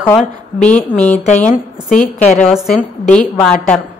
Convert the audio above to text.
Alcohol, B methane, C kerosene, D water.